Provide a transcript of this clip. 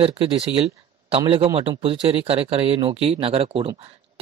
திசையில் தமிழகம் மற்றும் புதுச்சேரி கடற்கரையை நோக்கி நகரக்கூடும்.